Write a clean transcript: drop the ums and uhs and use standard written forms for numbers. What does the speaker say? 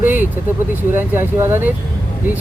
छत्रपती शिवरायांच्या आशीर्वादानेच ही.